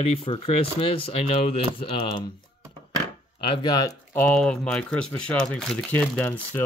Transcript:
Ready for Christmas. I know that I've got all of my Christmas shopping for the kid done still.